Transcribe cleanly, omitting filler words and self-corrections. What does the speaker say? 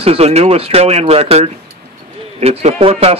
This is a new Australian record. It's the fourth fastest.